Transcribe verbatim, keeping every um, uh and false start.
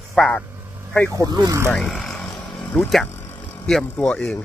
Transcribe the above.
ฝากให้คนรุ่นใหม่ รู้จักเตรียมตัวเอง